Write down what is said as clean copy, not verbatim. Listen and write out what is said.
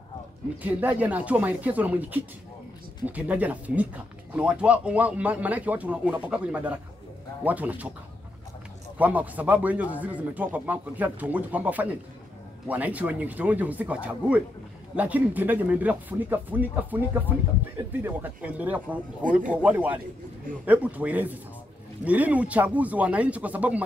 Mtendaji anaachiwa maelekezo na mwenyekiti, mtendaji anafunika. Kuna watu maanake watu unapokaa kwenye madaraka watu wanachoka, kwamba kwa sababu enjo zile zimetoa kwa kila kitongoji kwamba wafanye wananchi wenye kitongoji husika wachague, lakini mtendaji ameendelea kufunika funika funika funika vile vile, wakaendelea kuwepo wale wale. Hebu tueleze sasa, ni lini uchaguzi wa wananchi? Kwa sababu.